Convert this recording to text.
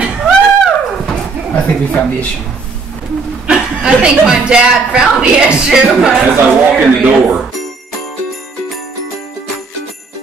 I think we found the issue. I think my dad found the issue. As I walk in the door.